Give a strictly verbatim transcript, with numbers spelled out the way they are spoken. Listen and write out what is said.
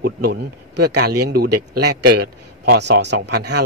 อุดหนุนเพื่อการเลี้ยงดูเด็กแรกเกิด พศ สองพันห้า